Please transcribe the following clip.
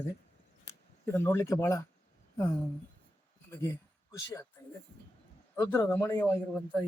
ಇದೆ. ಇದನ್ನು ನೋಡಲಿಕ್ಕೆ ಬಹಳ ನಮಗೆ ಖುಷಿ ಆಗ್ತಾ ಇದೆ. ರುದ್ರ ರಮಣೀಯವಾಗಿರುವಂಥ.